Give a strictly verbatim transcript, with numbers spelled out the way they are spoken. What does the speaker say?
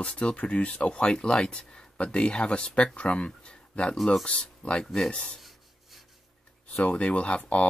Still produce a white light, but they have a spectrum that looks like this. So they will have all